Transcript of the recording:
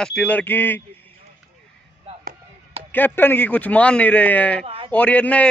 Stealer की captain की कुछ मान नहीं रहे हैं और ये नए।